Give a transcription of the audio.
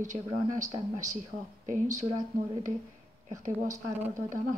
جبران است در مسیحا. به این صورت مورد اقتباس قرار دادم.